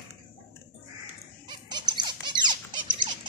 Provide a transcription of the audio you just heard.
(no speech)